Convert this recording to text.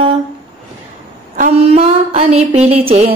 అమ్మా అని పిలిచే.